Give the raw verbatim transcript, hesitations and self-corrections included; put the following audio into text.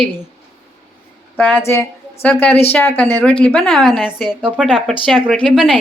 તો આજે સરકારી શાક અને રોટલી બનાવવાના છે, તો ફટાફટ શાક રોટલી બનાવી.